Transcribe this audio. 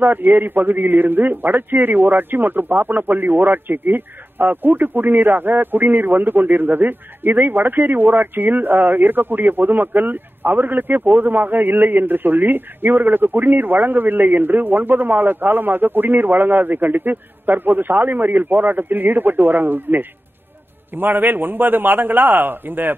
ஏரி பகுதியில் இருந்து வடச்சேரி ஊராட்சி மற்றும் பாப்பனப்பள்ளி ஊராட்சிக்கு கூட்டு குடிநீராக குடிநீர் வந்து கொண்டிருந்தது. இதை வடச்சேரி ஊராட்சியில் இருக்கக்கூடிய பொதுமக்கள் அவர்களுக்கே போதுமாக இல்லை என்று சொல்லி இவர்களுக்கு குடிநீர் வழங்கவில்லை என்று 9 மாத காலமாக குடிநீர் வழங்காததை கண்டித்து தற்போது சாலை மறியல் போராட்டத்தில் ஈடுபட்டு வராங்க. விக்னேஷ். இம்மானுவேல், 9 மாதங்களா இந்த